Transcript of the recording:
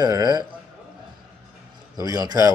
All right. So we're gonna try.